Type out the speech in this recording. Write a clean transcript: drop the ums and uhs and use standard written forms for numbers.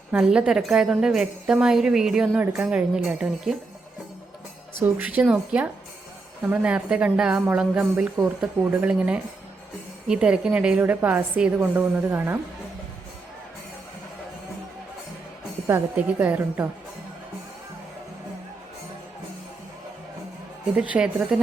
നല്ല തിരക്കായതുകൊണ്ട് വ്യക്തമായൊരു വീഡിയോ ഒന്നും എടുക്കാൻ കഴിഞ്ഞില്ല കേട്ടോ എനിക്ക്. സൂക്ഷിച്ച് നോക്കിയാൽ നമ്മൾ നേരത്തെ കണ്ട ആ മുളങ്കമ്പിൽ കോർത്ത കൂടുകളിങ്ങനെ ഈ തിരക്കിനിടയിലൂടെ പാസ് ചെയ്ത് കൊണ്ടുപോകുന്നത് കാണാം. ഇപ്പം അകത്തേക്ക് കയറും കേട്ടോ. ഇത് ക്ഷേത്രത്തിന്.